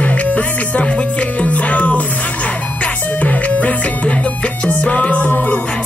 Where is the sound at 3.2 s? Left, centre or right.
Left.